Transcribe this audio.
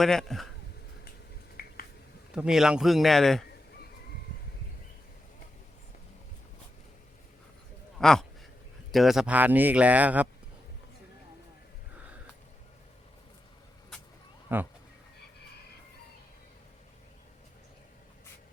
เนี่ย ต้องมีรังผึ้งแน่เลย อ้าว เจอสะพานนี้อีกแล้วครับ อ้าว